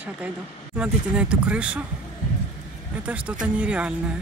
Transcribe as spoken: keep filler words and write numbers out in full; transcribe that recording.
Отойду. Смотрите на эту крышу. Это что-то нереальное.